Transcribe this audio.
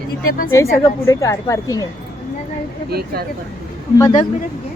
तिथे पण. हे सगळं पुढे कार पार्किंग आहे. बदक बिदक.